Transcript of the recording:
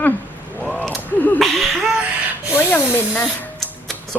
โอ้ยยังเหม็นนะ